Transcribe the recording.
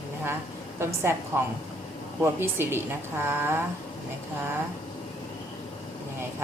เห็นไหมคะต้มแซ่บของ ครัวพี่สิรินะคะเห็นไหมคะ เป็นยังไงคะ